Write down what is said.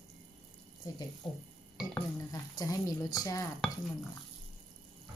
ใส่ไก่อบนิดนึงนะคะ จะให้มีรสชาติขึ้นมาหน่อย